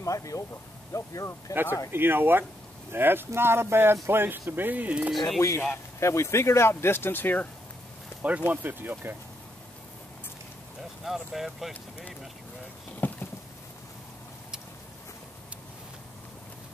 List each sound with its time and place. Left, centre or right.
0.0 s speech: left
1.5 s speech: right
5.9 s speech: left
8.2 s speech: centre
11.1 s speech: centre
13.0 s a sound: left